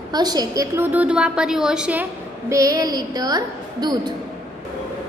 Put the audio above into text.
હશે. કેટલું દૂધ વાપર્યું હશે? 2 લીટર દૂધ.